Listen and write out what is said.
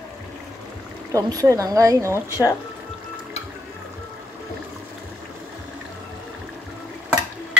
Thomson na ngai naotya.